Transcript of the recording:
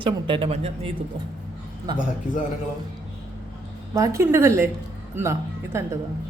മുട്ടേന്റെ മഞ്ഞ നീ തിന്നോ. എന്നാ. ബാക്കി സാധനങ്ങളോ? ബാക്കി എന്റെതല്ലേ? എന്നാ ഇതെന്റെതാ.